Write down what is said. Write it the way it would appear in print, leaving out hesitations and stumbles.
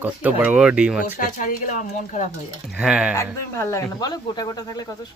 কত বড় বড় ডিম আজকে। খোসা ছাড়িয়ে গেলে আমার মন খারাপ হয়ে যায়। হ্যাঁ, একদমই ভালো লাগে না বলো, গোটা গোটা থাকলে কত।